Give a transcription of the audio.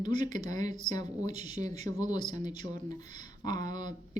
Дуже кидаються в очі, ще якщо волосся не чорне. А